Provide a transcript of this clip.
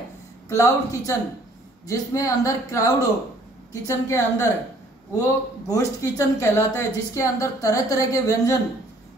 Cloud kitchen जिसमें अंदर crowd हो किचन के अंदर, वो घोस्ट किचन कहलाता है, जिसके अंदर तरह तरह के व्यंजन।